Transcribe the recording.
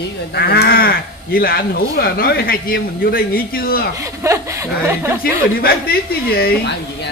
À, vậy là anh Hữu là nói hai chị em mình vô đây nghỉ trưa rồi chút xíu rồi đi bán tiếp chứ gì.